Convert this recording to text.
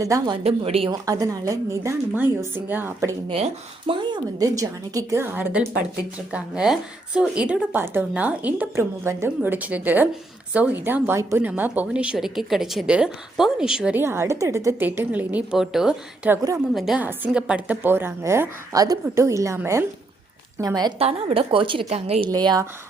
தான் வந்து முடியும். அதனால் நிதானமாக யோசிங்க அப்படின்னு மாயா வந்து ஜானகிக்கு ஆறுதல் படுத்திட்டு இருக்காங்க. ஸோ இதோட பார்த்தோம்னா இந்த ப்ரோமோ வந்து முடிச்சிடுது. ஸோ இதான் வாய்ப்பு நம்ம புவனேஸ்வரிக்கு கிடைச்சது. புவனேஸ்வரி அடுத்தடுத்த திட்டங்களை போட்டு ரகுராமன் வந்து அசிங்கப்படுத்த போகிறாங்க. அது மட்டும் இல்லாமல் நம்ம தனாவோட கோச் இருக்காங்க இல்லையா,